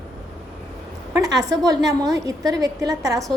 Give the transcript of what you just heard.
पण असं बोलण्यामुळं इतर व्यक्तीला त्रास होत.